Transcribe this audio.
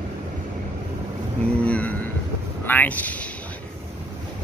Nice.